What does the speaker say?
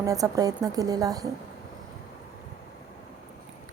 प्रयत्न केलेला आहे.